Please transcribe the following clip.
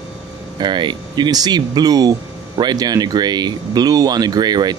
All right, you can see blue right there on the gray, blue on the gray right